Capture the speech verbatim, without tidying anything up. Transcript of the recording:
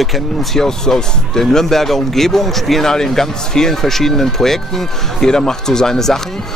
Wir kennen uns hier aus, aus der Nürnberger Umgebung, spielen alle in ganz vielen verschiedenen Projekten. Jeder macht so seine Sachen.